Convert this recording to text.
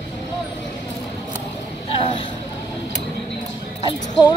I'm totally.